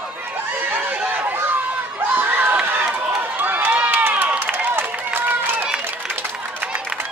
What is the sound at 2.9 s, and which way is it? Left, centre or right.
Run, right.